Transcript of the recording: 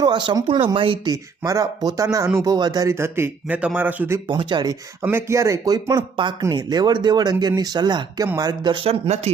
આ સંપૂર્ણ માહિતી મારા પોતાના અનુભવ આધારિત હતી, મેં તમારા સુધી પહોંચાડી. અમે ક્યારેય કોઈ પણ પાકની લેવડ દેવડ અંગેની સલાહ કે માર્ગદર્શન નથી.